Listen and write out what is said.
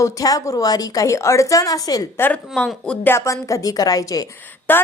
चौथ्या गुरुवारी काही अडचण असेल तर मग उद्यापन कधी करायचे? तर